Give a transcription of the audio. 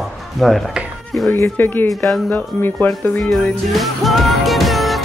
No de verdad que. Sí, porque yo estoy aquí editando mi cuarto vídeo del día.